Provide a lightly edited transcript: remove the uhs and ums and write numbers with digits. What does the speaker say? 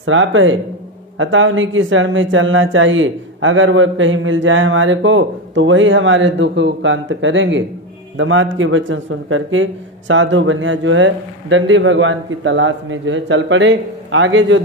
श्राप है, अतः उन्हीं की शरण में चलना चाहिए। अगर वह कहीं मिल जाए हमारे को तो वही हमारे दुख का अंत करेंगे। दामाद के वचन सुन करके साधु बनिया जो है दंडी भगवान की तलाश में जो है चल पड़े। आगे जो।